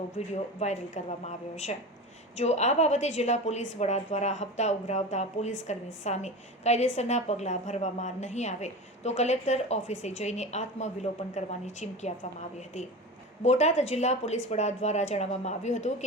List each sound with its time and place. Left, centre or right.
0.2 s a woman's voice: left